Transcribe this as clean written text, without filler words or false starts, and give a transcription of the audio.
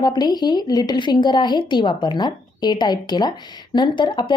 आपली ही little finger आहे ती वापरणार. ए टाईप केला. नंतर आपल्याला.